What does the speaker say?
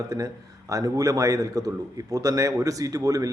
അനുകൂലമായി നിൽക്കത്തുള്ളൂ. ഇപ്പോൾ തന്നെ ഒരു സീറ്റ് പോലും.